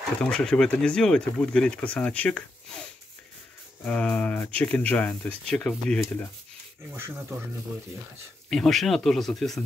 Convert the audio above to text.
Потому что если вы это не сделаете, будет гореть постоянно check engine, то есть чеков двигателя. И машина тоже не будет ехать. И машина тоже, соответственно,